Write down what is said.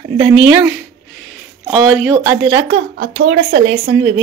धनिया और यो अदरक और थोड़ा सा लहसुन भी।